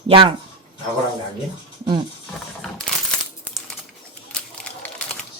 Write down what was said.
양. 악어랑 양이야? 응.